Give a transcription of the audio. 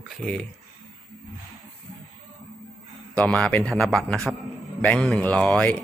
โอเค ต่อมาเป็นธนบัตรนะครับ แบงค์100